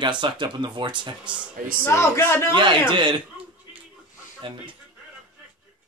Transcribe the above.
Got sucked up in the vortex. Are you serious? No, God, no! Yeah, he did. And.